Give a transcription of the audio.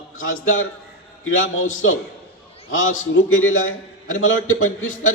खासदार क्रीडा महोत्सव हा सुरू केलेला आहे आणि मला वाटते 25 तारखेला.